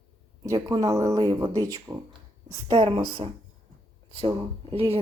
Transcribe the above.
В яку налили водичку з термоса цього Лілі.